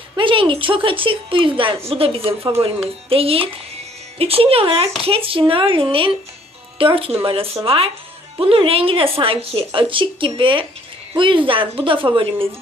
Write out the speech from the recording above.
Ve rengi çok açık. Bu yüzden bu da bizim favorimiz değil. Üçüncü olarak Catherine Early'nin 4 numarası var. Bunun rengi de sanki açık gibi. Bu yüzden bu da favorimiz.